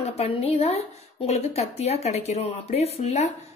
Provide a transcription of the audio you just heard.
பண்ணி தான் உங்களுக்கு கத்தியா கிடைக்கிறோம். அப்படியே ஃபுல்லா.